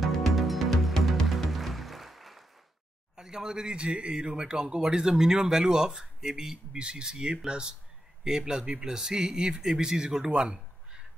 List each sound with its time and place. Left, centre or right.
0.2 s music: centre
3.2 s a man's voice: centre